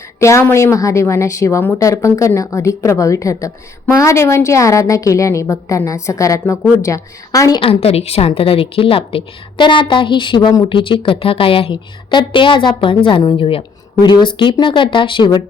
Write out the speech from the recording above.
त्यामुळे महादेवांना शिवामूठ अर्पण करणं अधिक प्रभावी ठरतं. महादेवांची आराधना केल्याने भक्तांना सकारात्मक ऊर्जा आणि आंतरिक शांतता देखील लाभते. तर आता ही शिवामुठीची कथा काय आहे, तर ते आज आपण जाणून घेऊया. व्हिडिओ स्किप न करता शेवट.